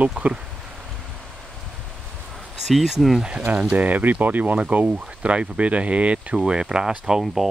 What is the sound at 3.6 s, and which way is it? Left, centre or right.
Speech, right.